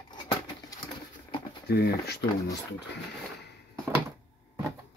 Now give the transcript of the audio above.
Так, что у нас тут?